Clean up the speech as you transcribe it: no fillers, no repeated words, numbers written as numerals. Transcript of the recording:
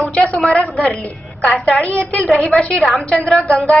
9च्या सुमारास घडली. कासाळी येथील रहिवासी रामचंद्र गंगा.